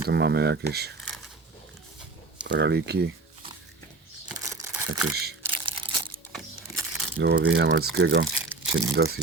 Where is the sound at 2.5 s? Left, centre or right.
Right.